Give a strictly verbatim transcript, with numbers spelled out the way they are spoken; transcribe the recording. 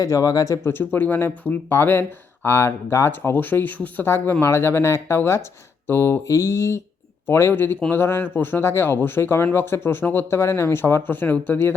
জবা গাছে প্রচুর পরিমাণে ফুল পাবেন, আর গাছ অবশ্যই সুস্থ থাকবে, মারা যাবে না একটাও গাছ। তো এই পরেও যদি কোনো ধরনের প্রশ্ন থাকে অবশ্যই কমেন্ট বক্সে প্রশ্ন করতে পারেন, আমি সবার প্রশ্নের উত্তর দিয়ে।